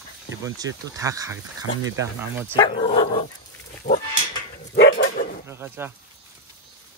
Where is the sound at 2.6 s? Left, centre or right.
Centre.